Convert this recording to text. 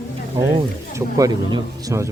어우, 족발이군요. 저.